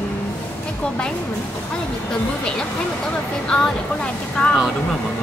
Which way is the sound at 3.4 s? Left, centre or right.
Centre.